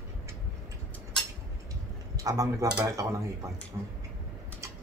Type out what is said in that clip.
Habang nagbabalat ako ng hipon.